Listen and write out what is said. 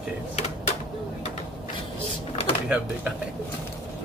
Case. You have big eyes.